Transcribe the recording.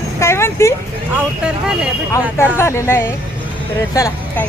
काय म्हणती? अवतार झालाय. अवतार झालेला आहे. तर चला काय.